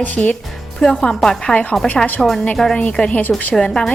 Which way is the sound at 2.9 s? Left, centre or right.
Left.